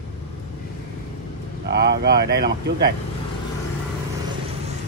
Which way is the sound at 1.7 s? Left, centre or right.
Right.